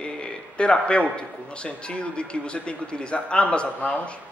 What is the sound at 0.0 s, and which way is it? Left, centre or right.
Mantra, left.